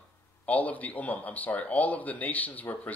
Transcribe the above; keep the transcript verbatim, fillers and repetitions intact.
All of the Ummah, I'm sorry, all of the nations were presented.